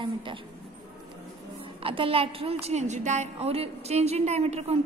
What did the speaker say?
Diameter. आता lateral change or change in diameter.